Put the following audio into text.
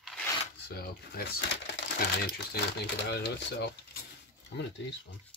So that's kind of interesting to think about in itself. I'm going to taste one.